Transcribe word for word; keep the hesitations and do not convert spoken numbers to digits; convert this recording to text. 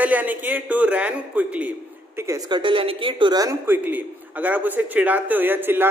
यानी कि to run quickly, ठीक है, स्कटल यानी कि to run quickly. अगर आप उसे चिढ़ाते हो या चिल्ला।